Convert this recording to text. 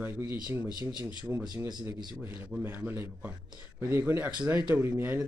ꯑꯩꯈꯣꯏꯒꯤ ꯏꯁꯤꯡ ꯃꯥꯏꯁꯤꯡꯁꯤꯡ ꯁꯤꯒꯨꯝꯕꯁꯤꯡ ꯑꯁꯤꯗꯒꯤꯁꯨ ꯑꯣꯏꯍꯜꯂꯛꯄ ꯃꯌꯥꯝ ꯑꯃ ꯂꯩꯕꯀꯣ꯫ ꯑꯩꯈꯣꯏꯗꯤ ꯑꯩꯈꯣꯏꯅ ꯑꯦꯛꯁꯔꯁꯥꯏꯁ ꯇꯧꯔꯤꯃꯤ ꯍꯥꯏꯅ꯫